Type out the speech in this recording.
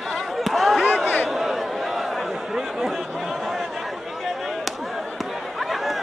ٹھیک ہے۔